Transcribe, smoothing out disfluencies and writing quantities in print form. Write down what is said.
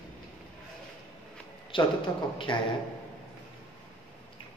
ଚତୁର୍ଥ କକ୍ଷାୟାं।